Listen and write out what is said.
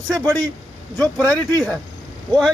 सबसे बड़ी जो प्रायोरिटी है वो है।